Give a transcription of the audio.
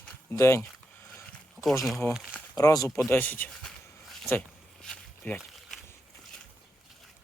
День. Кожного разу по 10. Цей. Блять.